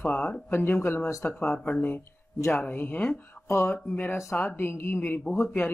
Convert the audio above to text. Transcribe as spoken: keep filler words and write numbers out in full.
पंजम कलमा इस्तगफार पढ़ने जा रहे हैं और मेरा साथ देंगी मेरी बहुत प्यारी।